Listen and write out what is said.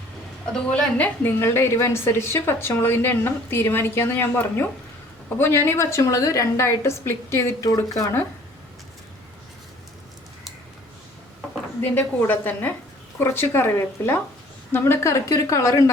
അതുപോലെ തന്നെ നിങ്ങളുടെ എരിവനുസരിച്ച് പച്ചമുളകിന്റെ എണ്ണം തീരുമാനിക്കാമെന്ന് ഞാൻ പറഞ്ഞു. അപ്പോൾ ഞാൻ ഈ പച്ചമുളക് രണ്ടായിട്ട് സ്പ്ലിറ്റ് ചെയ്തിട്ട് കൊടുക്കുകയാണ്. ഇതിന്റെ കൂടെ തന്നെ കുറച്ച് കറിവേപ്പില. നമ്മുടെ കറിക്കൊരു കളർ.